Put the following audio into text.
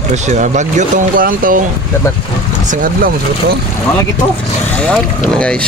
Presyo, bagyo tong kuan tong. Dapat. Sing adlaw mo to. Wala gitu. Ayan. Ano guys?